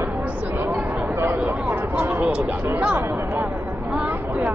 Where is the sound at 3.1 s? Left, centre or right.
Right.